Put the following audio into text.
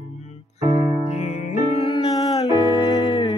இந்நாளே.